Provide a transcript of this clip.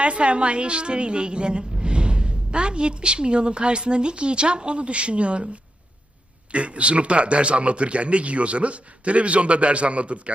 Sermaye işleriyle ilgilenin. Ben 70 milyonun karşısında ne giyeceğim onu düşünüyorum. Sınıfta ders anlatırken ne giyiyorsanız, televizyonda ders anlatırken.